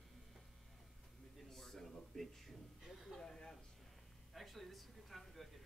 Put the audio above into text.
It didn't work. Son of a bitch. Hopefully I have a strap. Actually, this is a good time to go get.